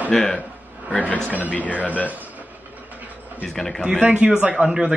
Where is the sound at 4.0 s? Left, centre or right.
Right.